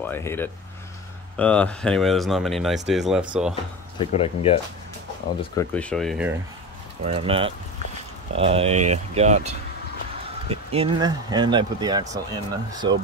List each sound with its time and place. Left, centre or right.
0.0 s speech: centre
4.0 s speech: centre
5.4 s speech: centre
7.0 s speech: centre